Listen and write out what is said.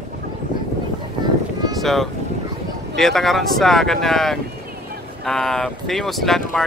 So, diya ta karon sa kanang famous landmark.